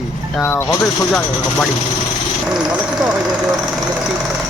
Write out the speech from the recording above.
হবে সোজা বাড়ি। বলেছি তো হয়ে যাবে।